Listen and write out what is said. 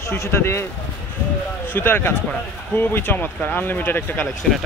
সুই সুতা দিয়ে সুতার কাজ করা, খুবই চমৎকার আনলিমিটেড একটা কালেকশন এটা।